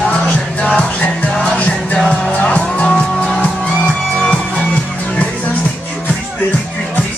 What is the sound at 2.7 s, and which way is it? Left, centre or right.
Vehicle, centre.